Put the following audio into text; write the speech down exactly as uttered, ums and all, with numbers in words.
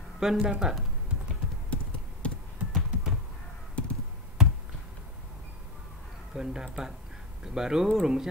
Pendapat. Pendapat. Baru rumusnya.